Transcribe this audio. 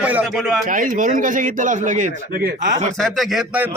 बोलवा. 40 भरून कसे घेतलास लगेच? पण साहेब, ते घेत नाहीत.